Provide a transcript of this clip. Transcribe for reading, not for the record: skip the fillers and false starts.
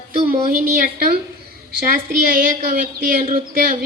10 ಮೋಹಿನಿಯಟ್ಟಂ ಶಾಸ್ತ್ರೀಯ ಏಕವ್ಯಕ್ತಿಯ ನೃತ್ಯ.